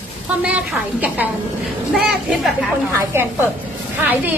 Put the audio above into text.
พ่อแม่ขายแกง แม่ทิพย์เป็นคนขายแกงเปิดขายดี